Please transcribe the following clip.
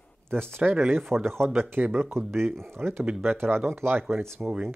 The strain relief for the hotback cable could be a little bit better. I don't like when it's moving.